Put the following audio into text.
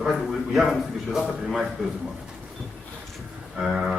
Давайте уявимо собі, що завтра приймається той закон.